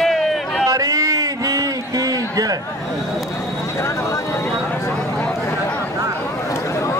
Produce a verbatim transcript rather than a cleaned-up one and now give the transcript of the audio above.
बिहारी जी की जय।